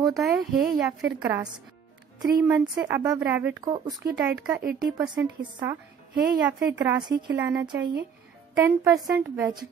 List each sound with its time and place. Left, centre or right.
0.2 s speech: centre
7.0 s speech: centre